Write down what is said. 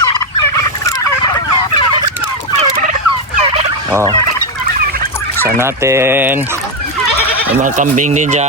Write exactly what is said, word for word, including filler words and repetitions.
Oh. Sa natin. May mga kambing din dyan.